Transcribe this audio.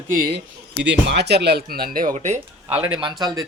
ఇది మాచర్ల వెళ్తుందండి ఒకటి. ఆల్రెడీ మంచాలు.